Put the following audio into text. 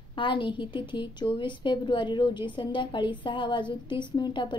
आणि ही तिथी 24 फेब्रुवारी रोजी संध्याकाळी 6:30.